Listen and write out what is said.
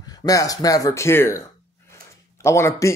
Masked Maverick here. I want to beat